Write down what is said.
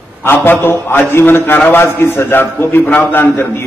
आपा तो आजीवन कारावास की सजा को भी प्रावधान कर दियो।